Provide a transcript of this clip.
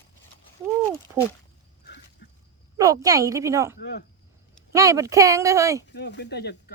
โอ้ผู้ ดอกใหญ่เลยพี่น้อง เออ ง่ายบัดแข้งเลยเฮ้ย เออเป็นแต่อยาก